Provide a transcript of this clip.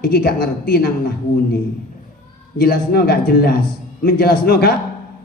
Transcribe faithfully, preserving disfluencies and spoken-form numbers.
Iki gak ngerti nang nahwune. Jelasno gak jelas, menjelasno gak.